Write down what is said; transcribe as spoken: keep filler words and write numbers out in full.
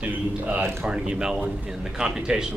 Student uh, at Carnegie Mellon in the computational